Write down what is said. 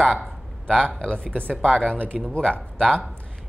Tá? Ela fica separando aqui no buraco, tá?